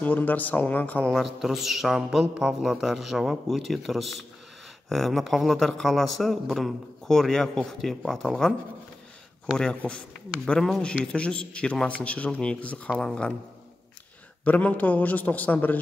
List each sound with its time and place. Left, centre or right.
0.0 s a man's voice: left
1.1 s speech: centre
10.4 s speech: centre
14.4 s a man's voice: centre